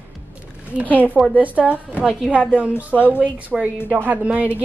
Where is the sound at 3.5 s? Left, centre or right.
Centre.